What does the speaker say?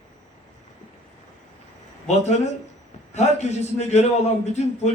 Vatanın her köşesinde görev alan bütün polis